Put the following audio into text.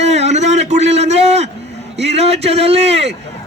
ಅನುದಾನ ಕೊಡ್ಲಿಲ್ಲ ಅಂದ್ರೆ ಈ ರಾಜ್ಯದಲ್ಲಿ.